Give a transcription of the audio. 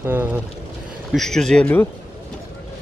350.